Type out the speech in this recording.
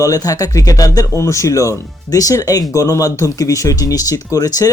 দলে থাকা ক্রিকেটারদের অনুশীলন। দেশের এক গণমাধ্যমকে বিষয়টি নিশ্চিত করেছে।